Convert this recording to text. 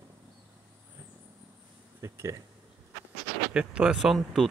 Así que estos son